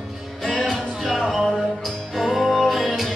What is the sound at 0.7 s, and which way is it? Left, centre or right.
Music, centre.